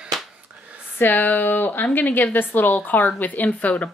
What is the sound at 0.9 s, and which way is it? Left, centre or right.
Speech, left.